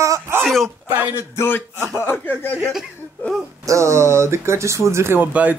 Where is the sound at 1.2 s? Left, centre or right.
Left.